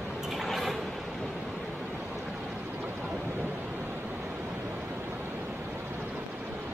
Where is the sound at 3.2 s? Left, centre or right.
Right.